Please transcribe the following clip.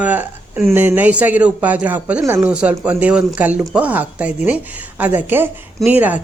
ನೈಸಾಗಿರೋ ಉಪ್ಪಾದರೂ ಹಾಕ್ಬೋದು. ನಾನು ಸ್ವಲ್ಪ ಒಂದೇ ಒಂದು ಕಲ್ಲುಪ್ಪು ಹಾಕ್ತಾಯಿದ್ದೀನಿ. ಅದಕ್ಕೆ ನೀರು.